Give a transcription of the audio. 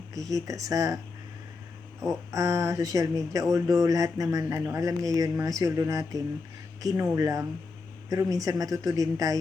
Kikita sa social media. Although lahat naman ano, alam niya yun, mga sweldo natin kinulang. Pero minsan matuto din tayo.